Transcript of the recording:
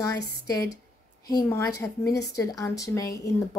Thy stead he might have ministered unto me in the